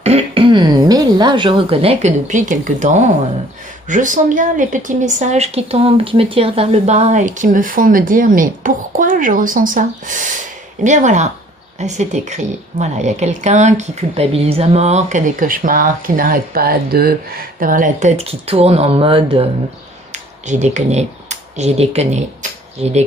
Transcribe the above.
Mais là, je reconnais que depuis quelque temps, je sens bien les petits messages qui tombent, qui me tirent vers le bas et qui me font me dire mais pourquoi je ressens ça? Eh bien voilà, c'est écrit. Voilà, il y a quelqu'un qui culpabilise à mort, qui a des cauchemars, qui n'arrête pas d'avoir la tête qui tourne en mode j'ai déconné, j'ai déconné, j'ai déconné.